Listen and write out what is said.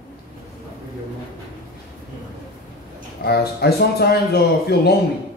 I sometimes feel lonely.